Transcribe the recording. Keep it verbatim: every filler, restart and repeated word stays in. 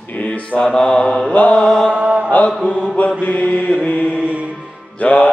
Di sanalah aku berdiri.